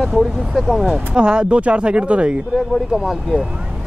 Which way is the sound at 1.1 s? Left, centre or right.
Right.